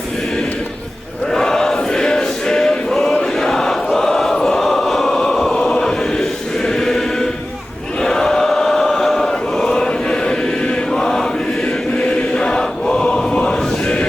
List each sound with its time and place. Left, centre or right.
1.3 s choir: centre
3.3 s a sound: centre
3.9 s choir: centre
5.7 s chant: centre
11.9 s choir: centre